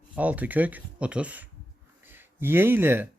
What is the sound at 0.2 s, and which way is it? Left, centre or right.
Speech, centre.